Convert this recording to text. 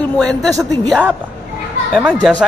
Ilmu ente setinggi apa? Memang jasa.